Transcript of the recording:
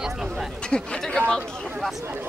Только палки.